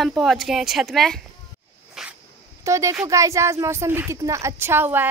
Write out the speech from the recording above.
हम पहुंच गए हैं छत में। तो देखो गाइस आज मौसम भी कितना अच्छा हुआ है।